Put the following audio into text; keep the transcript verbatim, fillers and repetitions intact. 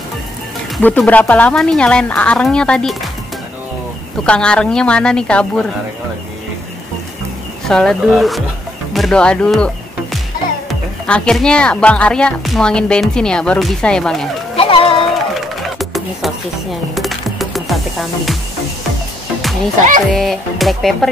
Butuh berapa lama nih nyalain arengnya tadi? Aduh. Tukang arengnya mana nih, kabur? Arengnya lagi. Sholat dulu, berdoa dulu. Akhirnya Bang Arya nuangin bensin ya, baru bisa ya Bang ya? Halo. Ini sosisnya nih, sate kambing. Ini sate black pepper.